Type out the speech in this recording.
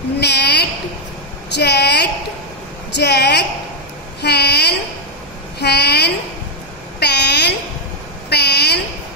Net, jet, jet, hen, hen, pen, pen.